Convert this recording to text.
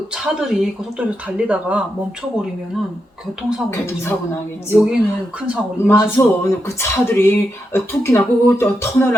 차들이 고속도로에서 달리다가 멈춰버리면은 교통사고 교통사고 나겠지. 여기는 큰 사고. 맞아. 그 차들이 특히나 그 터널.